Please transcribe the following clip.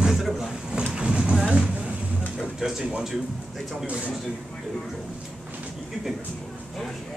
They said it was on. Testing 1 2. They told me it was on. Houston, data control. You can control.